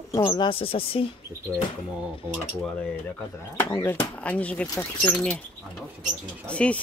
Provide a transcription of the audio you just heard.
No, la haces así. Esto es como la púa de acá atrás. Он говорит, они же, говорит, как в тюрьме. Ah, no, si por aquí no sale. Sí.